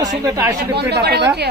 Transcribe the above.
সুন্দর একটা ice cream plate আপনারা।